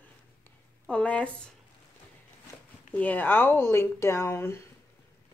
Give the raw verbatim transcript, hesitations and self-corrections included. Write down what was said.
Or less. Yeah, I'll link down.